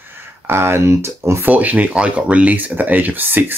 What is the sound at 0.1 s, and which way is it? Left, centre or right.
Speech, right.